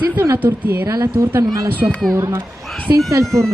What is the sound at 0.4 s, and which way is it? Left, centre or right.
Speech, right.